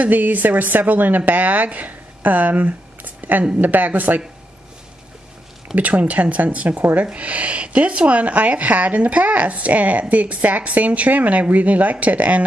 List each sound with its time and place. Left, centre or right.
0.1 s speech: right
5.8 s speech: right